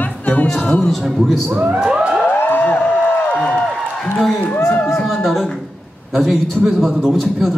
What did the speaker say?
내가 오늘 잘하고 있는지 잘 모르겠어요. 그래서 분명히 이상한 날은 나중에 유튜브에서 봐도 너무 창피하더라고요.